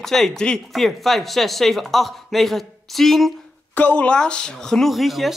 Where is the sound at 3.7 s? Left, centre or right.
Centre.